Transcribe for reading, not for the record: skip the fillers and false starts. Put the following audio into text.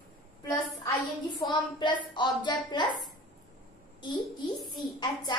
Plus ing form plus object plus etc.